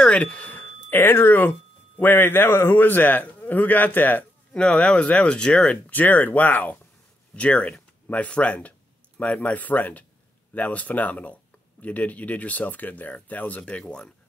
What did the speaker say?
Jared, Andrew, wait, who was that? Who got that? No, that was Jared. Jared, wow. Jared, my friend, my friend. That was phenomenal. You did yourself good there. That was a big one.